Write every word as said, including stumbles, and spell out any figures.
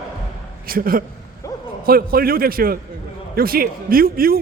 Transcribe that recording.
헐, 헐리우드 액션. 역시 미국 미국.